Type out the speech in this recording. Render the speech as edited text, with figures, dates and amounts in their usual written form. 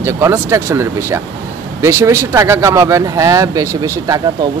যে কনস্ট্রাকশনের ভিসা, বেশি বেশি টাকা কামাবেন। হ্যাঁ, বেশি বেশি টাকা তো অবশ্যই।